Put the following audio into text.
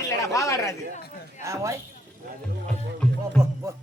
இல்லடா, பாவாடுறாது. ஆ, ஓய். போ, போ, போ.